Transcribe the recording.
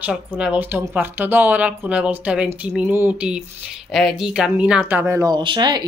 Alcune volte un quarto d'ora, alcune volte 20 minuti di camminata veloce.